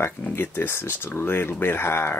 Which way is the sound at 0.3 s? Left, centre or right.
Left.